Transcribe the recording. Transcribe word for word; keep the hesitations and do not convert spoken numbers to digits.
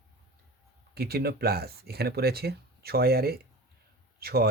কি চিহ্ন? প্লাস। এখানে পড়েছে ছয় আরে ছয়।